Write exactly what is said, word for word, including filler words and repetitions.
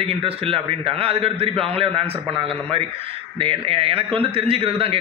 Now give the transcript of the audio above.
Interest இல்லை அப்படின்ட்டாங்க. அதுக்கடுத்து திருப்பி அவங்களே வந்து ஆன்சர் பண்ணாங்க. அந்த மாதிரி இந்த எ- எனக்கு வந்து தெரிஞ்சுக்கிறதுக்கு தான்.